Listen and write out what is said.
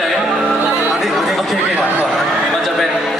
เอาดิเอาดิ โอเคโอเค ถอดถอด มันจะเป็น